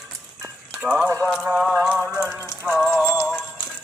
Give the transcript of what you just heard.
Sagana Lalita.